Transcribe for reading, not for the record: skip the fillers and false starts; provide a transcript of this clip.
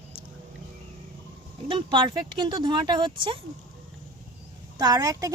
একদম পারফেক্ট কিন্তু ধোঁয়াটা হচ্ছে। তো আরও একটা।